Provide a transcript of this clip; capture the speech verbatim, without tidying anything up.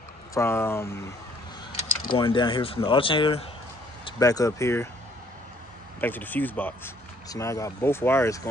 From going down here from the alternator to back up here, back to the fuse box. So now I got both wires going.